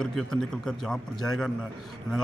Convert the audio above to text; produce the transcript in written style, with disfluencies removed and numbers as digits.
के अंदर निकल कर जहाँ पर जाएगा।